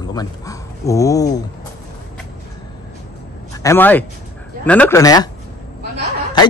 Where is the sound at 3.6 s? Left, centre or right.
Centre.